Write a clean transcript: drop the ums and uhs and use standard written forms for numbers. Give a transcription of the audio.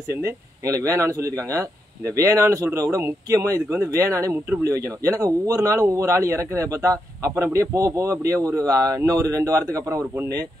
சேர்ந்து எங்களுக்கு வேணான்னு சொல்லியிருக்காங்க. இந்த வேணான்னு சொல்கிறத விட முக்கியமாக இதுக்கு வந்து வேணானே முற்றுப்புள்ளி வைக்கணும். ஏன்னா ஒவ்வொரு நாளும் ஒவ்வொரு ஆள் இறக்குறத பார்த்தா அப்புறம் அப்படியே போக போக அப்படியே ஒரு இன்னும் ஒரு 2 வாரத்துக்கு அப்புறம் ஒரு பொண்ணு,